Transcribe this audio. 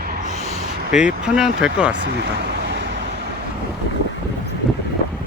매입하면 될 것 같습니다.